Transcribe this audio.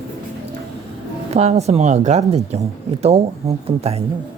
Para sa mga garden nyo, ito ang puntahan nyo.